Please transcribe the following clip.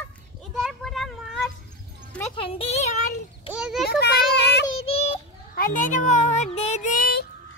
इधर पूरा मौसम में ठंडी और ये देखो पायल दीदी और देखो दीदी।